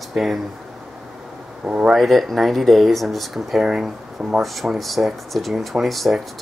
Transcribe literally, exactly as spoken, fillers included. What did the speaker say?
It's been right at ninety days. I'm just comparing from March twenty-sixth to June twenty-sixth.